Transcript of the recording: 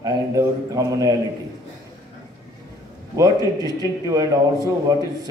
And our commonality. What is distinctive and also what is